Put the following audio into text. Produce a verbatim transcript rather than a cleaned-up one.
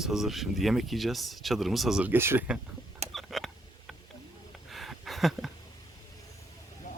Hazır. Şimdi yemek yiyeceğiz. Çadırımız hazır. Geç şuraya.